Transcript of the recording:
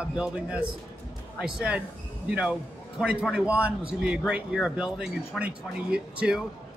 Building this. I said, 2021 was going to be a great year of building, and 2022.